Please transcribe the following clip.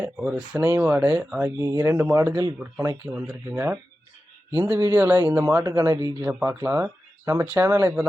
ஒரு சினை மாடு ஆகிய இரண்டு மாடுகள் விற்பனைக்கு வந்திருக்குங்க. இந்த வீடியோவில் இந்த மாட்டுக்கான டீட்டெயிலை பார்க்கலாம். நம்ம சேனலை இப்போ.